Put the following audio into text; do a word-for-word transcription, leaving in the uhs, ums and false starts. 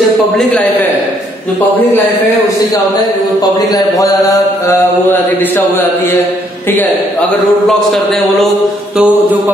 Public life है, जो public life है उससे क्या होता है, वो पब्लिक लाइफ बहुत ज्यादा वो हो जाती है, डिस्टर्ब हो जाती है, ठीक है। अगर रोड ब्लॉक्स करते हैं वो लोग तो जो।